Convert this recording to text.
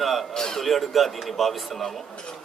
తొలి అడుగుగా దీన్ని భావిస్తున్నాము.